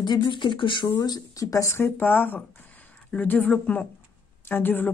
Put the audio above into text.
Début de quelque chose qui passerait par le développement. Un développement.